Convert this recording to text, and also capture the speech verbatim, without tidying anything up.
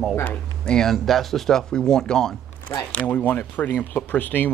Mold. Right. And that's the stuff we want gone. Right. And we want it pretty and pristine.